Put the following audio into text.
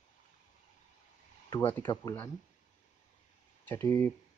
2-3 bulan. Jadi